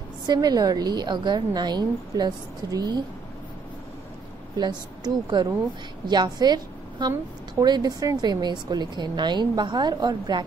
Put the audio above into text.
Similarly अगर 9 + 3 + 2 करूं, या फिर हम थोड़े डिफरेंट वे में इसको लिखें, 9 बाहर और ब्रैकेट।